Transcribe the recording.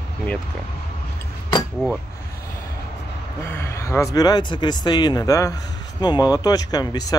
Метка. Вот. Разбираются крестовины, да? Ну, молоточком, без